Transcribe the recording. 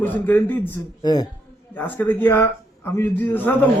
কইছেন, গ্যারান্টি দিছেন। হ্যাঁ। আজকে দেখিয়া আমি যদি চাতাম।